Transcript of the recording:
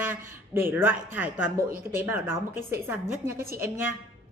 Để loại thải toàn bộ những cái tế bào đó một cách dễ dàng nhất nha các chị em nha.